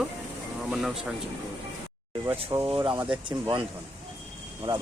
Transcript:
আমার নাম সায়ন চক্রবর্তী। এবছর আমাদের থিম বন্ধন। আমরা।